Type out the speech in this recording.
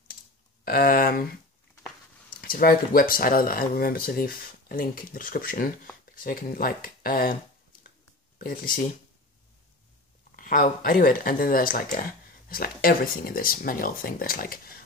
It's a very good website. I remember to leave a link in the description so you can like basically see how I do it. And then there's like everything in this manual thing. There's like